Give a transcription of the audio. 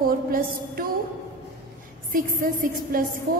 4 plus 2 6, 6 plus 4.